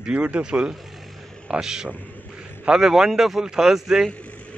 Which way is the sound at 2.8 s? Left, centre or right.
Centre.